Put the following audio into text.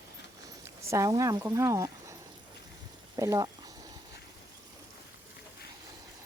สาวงามของเฮา ไปเลาะ